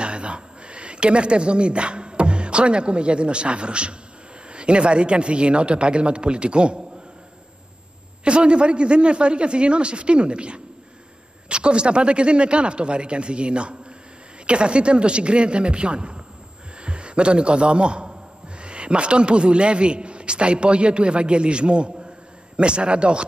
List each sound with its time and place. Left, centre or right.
0.0 s a man's voice: right
8.2 s a man's voice: right